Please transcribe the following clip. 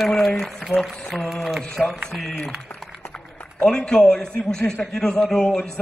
Nebude mít moc šancí. Olinko, jestli můžeš, tak jdi dozadu, oni se